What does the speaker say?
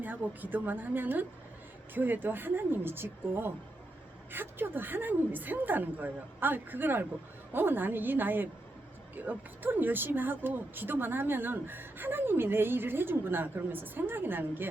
하고 기도만 하면은 교회도 하나님이 짓고 학교도 하나님이 세운다는 거예요. 아, 그걸 알고 나는 이 나이에 포토는 열심히 하고 기도만 하면은 하나님이 내 일을 해준구나 그러면서 생각이 나는 게.